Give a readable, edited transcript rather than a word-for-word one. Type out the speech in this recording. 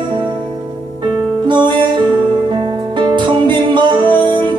너의 텅 빈 마음.